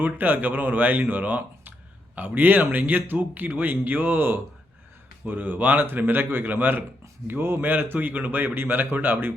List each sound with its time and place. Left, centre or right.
0.0 s a man's voice: right